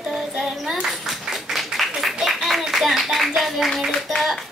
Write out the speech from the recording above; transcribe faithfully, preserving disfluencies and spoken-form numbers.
とうございます。そしてあやなちゃん、お誕生日おめでとう。